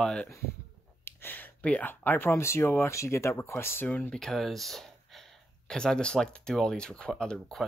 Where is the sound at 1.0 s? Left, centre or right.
Left.